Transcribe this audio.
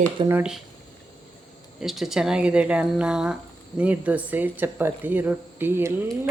ಆಯಿತು ನೋಡಿ, ಎಷ್ಟು ಚೆನ್ನಾಗಿದೆ ಹೇಳಿ. ಅನ್ನ, ನೀರು ದೋಸೆ, ಚಪಾತಿ, ರೊಟ್ಟಿ ಎಲ್ಲ.